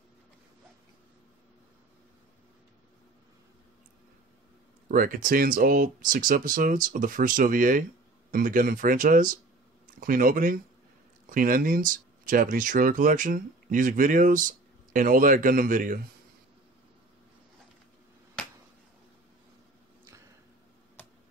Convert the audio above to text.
Right, contains all 6 episodes of the first OVA in the Gundam franchise, clean opening, clean endings, Japanese trailer collection, music videos, and all that Gundam video.